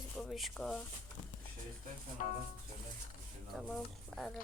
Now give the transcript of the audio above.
Bobişko. Bir şey istersen ara söyle. Bir şey lazım Tamam. Ara.